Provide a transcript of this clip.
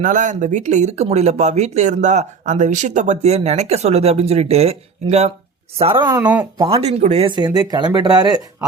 என்னால் இந்த வீட்டில் இருக்க முடியலப்பா, வீட்டில் இருந்தா அந்த விஷயத்தை பற்றியே நினைக்க சொல்லுது அப்படின்னு சொல்லிட்டு இங்கே சரவணனும் பாண்டியன் கூடயே சேர்ந்து கிளம்பிடுறாரு.